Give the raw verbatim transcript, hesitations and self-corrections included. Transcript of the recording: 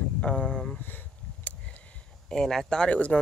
Um, and I thought it was gonna